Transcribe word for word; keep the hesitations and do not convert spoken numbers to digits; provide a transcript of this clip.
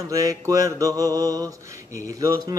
Recuerdos y los